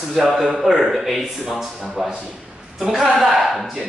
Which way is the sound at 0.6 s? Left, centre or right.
Centre.